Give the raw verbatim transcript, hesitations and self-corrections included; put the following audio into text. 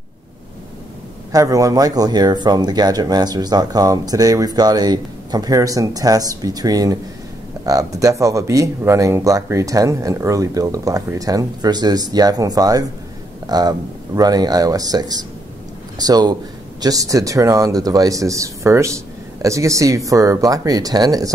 Hi everyone, Michael here from the Gadget Masters dot com. Today we've got a comparison test between uh, the Def Alpha B running BlackBerry ten, an early build of BlackBerry ten, versus the iPhone five um, running i O S six. So just to turn on the devices first, as you can see for BlackBerry ten, it's